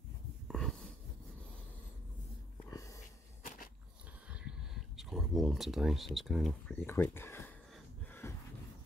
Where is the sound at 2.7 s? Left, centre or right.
Centre.